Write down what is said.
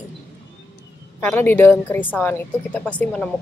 Karena di dalam kerisauan itu kita pasti menemukan